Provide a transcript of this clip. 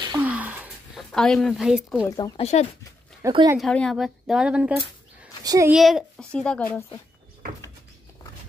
आगे मैं भाई इसको बोलता हूँ, अरशद रखो यहाँ झाड़ू, यहाँ पर दरवाज़ा बंद कर, ये सीधा करो उसे।